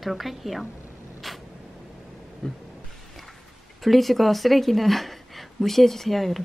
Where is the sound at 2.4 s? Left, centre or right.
Centre.